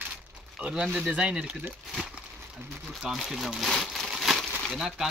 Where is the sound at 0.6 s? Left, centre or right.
Centre.